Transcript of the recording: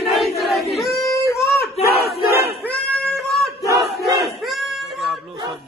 नहीं चलेगी। We want justice. We want justice. जैसा कि आप लोग सब।